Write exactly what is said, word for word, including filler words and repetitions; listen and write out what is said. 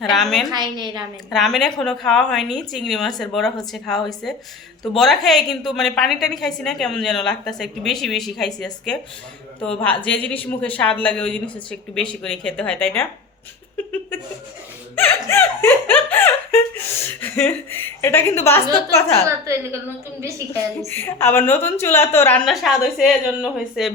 Ramen খাই নাই ramen. Ramen এখনো খাওয়া হয়নি, চিংড়ি মাছের বড়া হচ্ছে খাওয়া হয়েছে। তো বড়া খেয়ে কিন্তু মানে পানি টানি খাইছি না, কেমন যেন লাগতেছে, একটু বেশি বেশি খাইছি আজকে। তো যে জিনিস মুখে স্বাদ লাগে ওই জিনিস হচ্ছে একটু বেশি করে খেতে হয়, তাই না? এটা কিন্তু বাস্তব কথা। নতুন বেশি খেয়ে। আবার নতুন চুলা তো রান্না স্বাদ হয়েছে, এজন্য হয়েছে।